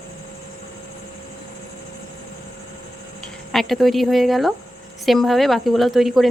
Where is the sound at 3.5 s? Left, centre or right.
Centre.